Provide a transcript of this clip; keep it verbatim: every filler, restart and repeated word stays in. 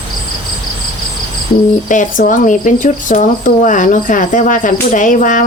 มีแปดสองนี่เป็นชุดสองตัวเนาะค่ะ แต่ว่าคันผู้ใดว่า